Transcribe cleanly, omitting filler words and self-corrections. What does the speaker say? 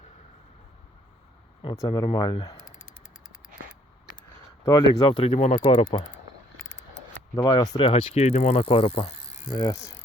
Оце нормально. Толік, завтра йдемо на коропа. Давай остри гачки, йдемо на коропа. Yes.